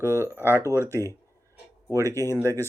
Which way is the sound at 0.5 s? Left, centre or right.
Left.